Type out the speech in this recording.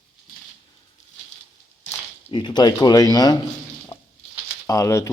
I tutaj kolejne, ale tu.